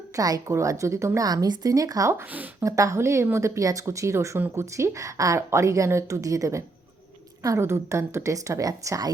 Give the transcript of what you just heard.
Try করো। আর যদি তোমরা আমিষ দিনে খাও তাহলে এর মধ্যে পেঁয়াজ কুচি, রসুন কুচি আর অরিগ্যানো একটু দিয়ে দেবে, আরও দুর্দান্ত টেস্ট হবে। আর চাই।